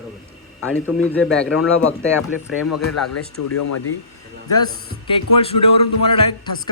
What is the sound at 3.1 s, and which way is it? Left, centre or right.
Speech, left.